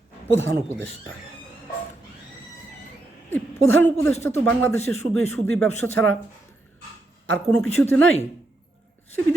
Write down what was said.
প্রধান উপদেষ্টা। এই প্রধান উপদেষ্টা তো বাংলাদেশের শুধু এই সুদি ব্যবসা ছাড়া আর কোনো কিছুতে নাই। সে।